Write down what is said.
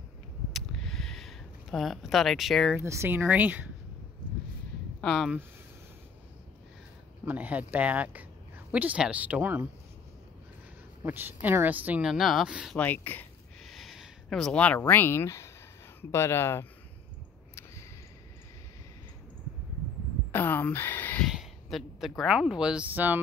But I thought I'd share the scenery. I'm gonna head back. We just had a storm, which, interesting enough, like, there was a lot of rain, but the ground was